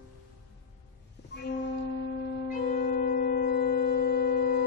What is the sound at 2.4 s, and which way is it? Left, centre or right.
Music, left.